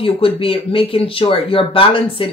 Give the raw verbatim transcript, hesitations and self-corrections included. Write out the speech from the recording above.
You could be making sure you're balancing.